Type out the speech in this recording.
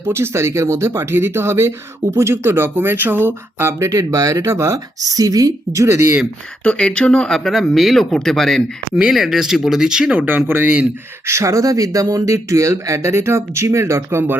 25 তারিখের মধ্যে পাঠিয়ে দিতে হবে, উপযুক্ত ডকুমেন্ট সহ আপডেটেড বায়োডাটা বা সিভি জুড়ে দিয়ে। তো এর জন্য আপনারা মেলও করতে পারেন। মেল অ্যাড্রেসটি বলে দিচ্ছি, নোট ডাউন করে নিন: saradavidyamandir12@gmail.com।